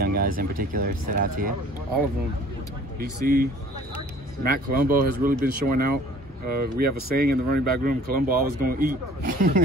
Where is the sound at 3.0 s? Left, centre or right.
Right.